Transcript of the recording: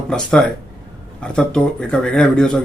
प्रस्थ आहे, अर्थात तो एका वेगळ्या व्हिडिओचा.